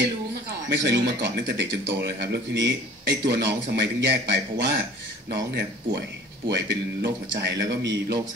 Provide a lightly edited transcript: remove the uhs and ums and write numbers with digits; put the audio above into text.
รู้มาก่อน ไม่เคยรู้มาก่อนตั้งแต่เด็กจนโตเลยครับ แล้วทีนี้ไอ้ตัวน้องทำไมถึงแยกไป เพราะว่าน้องเนี่ยป่วยเป็นโรคหัวใจ แล้วก็มีโรค